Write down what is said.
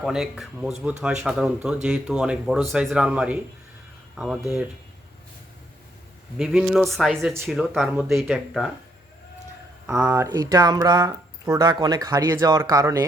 অনেক মজবুত হয় সাধারণত, যেহেতু অনেক বড় সাইজের আলমারি আমাদের বিভিন্ন সাইজের ছিল, তার মধ্যে এটা একটা। আর এটা আমরা প্রোডাক্ট অনেক হারিয়ে যাওয়ার কারণে।